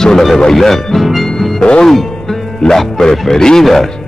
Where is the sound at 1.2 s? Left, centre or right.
Centre.